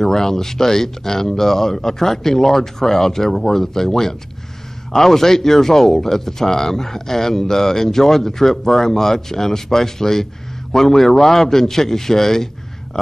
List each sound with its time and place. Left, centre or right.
0.0 s speech: centre